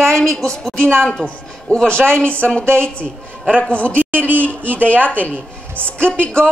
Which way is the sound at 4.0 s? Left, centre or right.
Right.